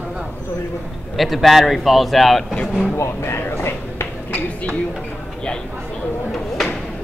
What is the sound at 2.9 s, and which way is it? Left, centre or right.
Speech, left.